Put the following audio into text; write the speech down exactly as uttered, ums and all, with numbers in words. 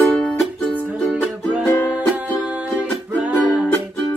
It's gonna be a bright, bright.